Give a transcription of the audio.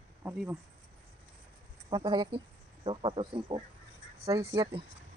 Arriba. ¿Cuántos hay aquí? 2, 4, 5, 6, 7.